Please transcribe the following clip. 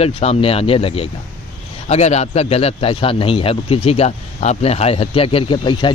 सामने आने लगेगा। अगर आपका गलत पैसा नहीं है, किसी का आपने हाय हत्या करके पैसा।